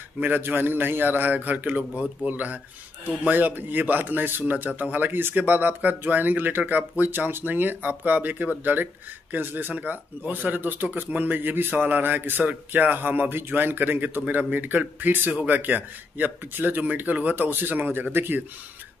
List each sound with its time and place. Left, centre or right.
0.2 s speech: right